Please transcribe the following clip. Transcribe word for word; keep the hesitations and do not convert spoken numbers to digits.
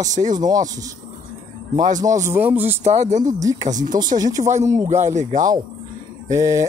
Passeios nossos. Mas nós vamos estar dando dicas. Então, se a gente vai num lugar legal, é,